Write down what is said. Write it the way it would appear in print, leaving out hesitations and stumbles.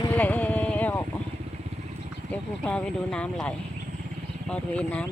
แล้ว เดี๋ยวครูพาไปดูน้ำไหล บริเวณน้ำ